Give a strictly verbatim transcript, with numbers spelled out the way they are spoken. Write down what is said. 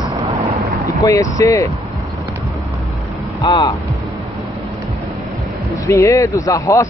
E conhecer a, os vinhedos, a roça.